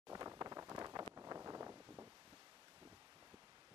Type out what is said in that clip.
(no speech)